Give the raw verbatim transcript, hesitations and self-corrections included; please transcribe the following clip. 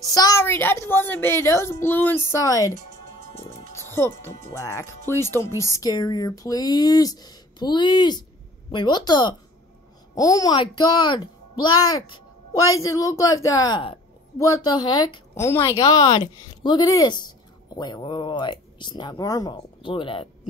Sorry, that wasn't me. That was blue inside. Took the black. Please don't be scarier, please. Please. Wait, what the? Oh my god. Black. Why does it look like that? What the heck? Oh my god. Look at this. Wait, wait, wait, wait. It's not normal. Look at that.